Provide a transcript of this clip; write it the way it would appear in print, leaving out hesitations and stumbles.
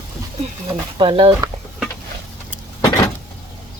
Nagpalaut.